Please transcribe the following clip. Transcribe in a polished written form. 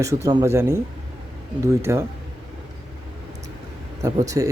সূত্র আমরা জানি দুইটা। তারপর হচ্ছে।